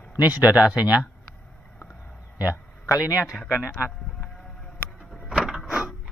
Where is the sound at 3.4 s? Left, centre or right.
Centre.